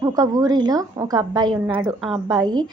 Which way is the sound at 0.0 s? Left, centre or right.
Centre.